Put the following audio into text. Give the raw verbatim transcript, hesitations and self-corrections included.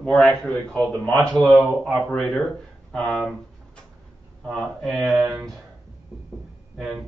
More accurately called the modulo operator, um, uh, and and.